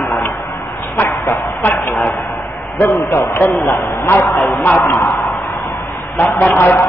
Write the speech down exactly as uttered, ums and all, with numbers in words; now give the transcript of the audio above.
ឡើង ស្បាច់ក៏ស្បាច់ឡើង វឹងក៏វឹងឡើង ម៉ោតទៅម៉ោតមក ដល់បងឲ្យ។